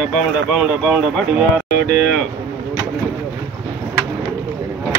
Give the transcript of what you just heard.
70 70 70 71 ఒకటి.